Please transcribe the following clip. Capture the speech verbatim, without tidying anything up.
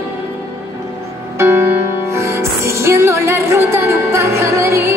Siguiendo la ruta de un pájaro herido.